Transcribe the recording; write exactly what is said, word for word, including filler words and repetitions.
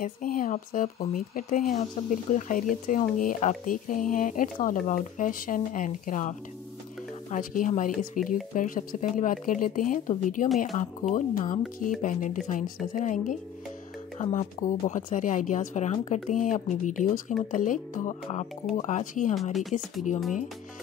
कैसे हैं आप सब? उम्मीद करते हैं आप सब बिल्कुल खैरियत से होंगे। आप देख रहे हैं It's all about fashion and craft। आज की हमारी इस वीडियो पर सबसे पहले बात कर लेते हैं। तो वीडियो में आपको नाम के पेंडेंट डिज़ाइंस नज़र आएंगे। हम आपको बहुत सारे आइडियाज़ फ़राहम करते हैं अपनी वीडियोस के मुतल्लिक। तो आपको आज ही हमारी इस वीडियो में।